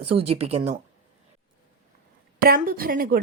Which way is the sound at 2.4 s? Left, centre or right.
Right.